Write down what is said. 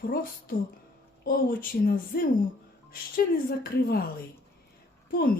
Просто овочі на зиму ще не закривали.